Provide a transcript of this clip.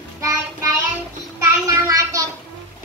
Tayang kita na mate.